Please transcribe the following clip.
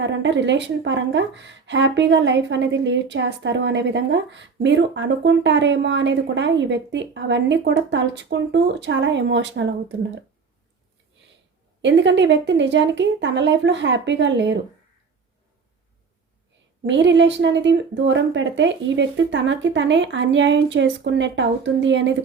అంటే రిలేషన్ పరంగా హ్యాపీగా లైఫ్ అనేది లీడ్ చేస్తారు అనే విధంగా మీరు అనుకుంటారేమో అనేది కూడా ఈ వ్యక్తి అవన్నీ కూడా తలుచుకుంటూ చాలా ఎమోషనల్ అవుతున్నారు. ఎందుకంటే ఈ వ్యక్తి నిజానికి తన లైఫ్లో హ్యాపీగా లేరు. మీ రిలేషన్ అనేది దూరం పెడితే ఈ వ్యక్తి తనకి తనే అన్యాయం చేసుకున్నట్టు అవుతుంది అనేది.